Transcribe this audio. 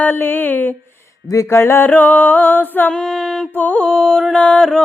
ವಿಕಳರೋ ಸಂಪೂರ್ಣರೋ.